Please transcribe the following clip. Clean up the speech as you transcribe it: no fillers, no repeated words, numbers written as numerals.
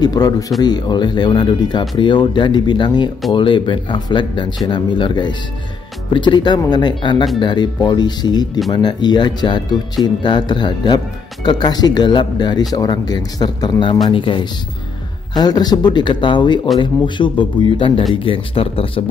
Diproduseri oleh Leonardo DiCaprio dan dibintangi oleh Ben Affleck dan Sienna Miller guys. Bercerita mengenai anak dari polisi di mana ia jatuh cinta terhadap kekasih gelap dari seorang gangster ternama nih guys. Hal tersebut diketahui oleh musuh bebuyutan dari gangster tersebut.